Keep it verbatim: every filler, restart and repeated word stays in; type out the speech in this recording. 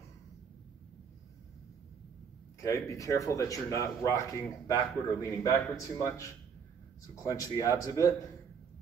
Okay, be careful that you're not rocking backward or leaning backward too much. So clench the abs a bit.